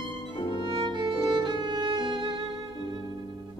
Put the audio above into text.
(no speech)